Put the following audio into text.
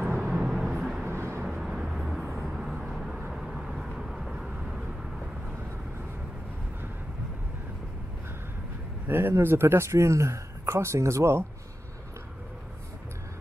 And there's a pedestrian crossing as well.